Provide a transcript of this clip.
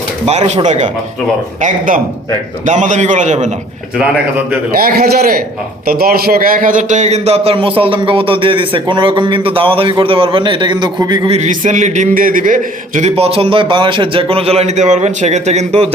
1200 টাকা। মাত্র 1200। একদম। একদম। দামাদামি করা যাবে না। আচ্ছা, দান 1000 দিয়ে দিলাম। 1000-এ? হ্যাঁ। তো দর্শক, 1000 টাকা কিন্তু আপনার মোসালদম কবুতর দিয়ে দিচ্ছে, কোনো রকম কিন্তু দামাদামি করতে পারবেন না। এটা কিন্তু খুবই খুবই রিসেন্টলি ডিম দিয়ে দিবে। যদি পছন্দ হয় বাংলাদেশের যে কোনো জেলায় নিতে পারবেন। সেক্ষেত্রে কিন্তু।